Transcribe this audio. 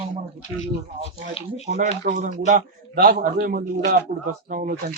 మనం గుర్తు అవసరమవుతుంది. కొండగట్టు ప్రమాదం కూడా దాదాపు 60 మంది కూడా అప్పుడు బస్సు ప్రమాదంలో.